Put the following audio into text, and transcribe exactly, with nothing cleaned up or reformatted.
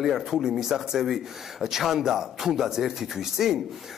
რთული მისაღწევი ჩანდა თუნდაც ერთი თვის წინ.